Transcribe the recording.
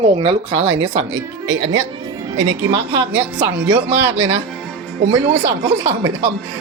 งงนะลูกค้ารายนี้สั่งไออันเนี้ยไอเนกิมะภาคเนี้ยสั่งเยอะมากเลยนะ ผมไม่รู้สั่งเขาสั่งไปทำ